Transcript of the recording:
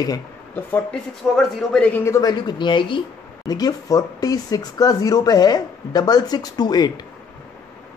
देखें तो 46 को अगर 0 पे देखेंगे तो वैल्यू कितनी आएगी? देखिए 46 का 0 पे है 6628।